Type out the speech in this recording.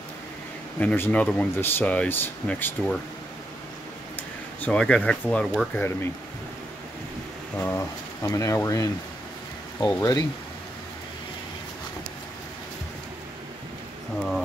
And there's another one this size next door. So I got a heck of a lot of work ahead of me. I'm an hour in already.